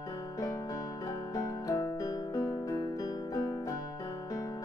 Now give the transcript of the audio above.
(no speech)